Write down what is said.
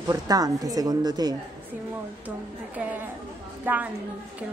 Importante secondo te? Sì, molto, perché da anni che non